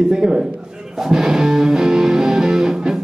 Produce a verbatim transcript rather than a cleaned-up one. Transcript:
You think of it?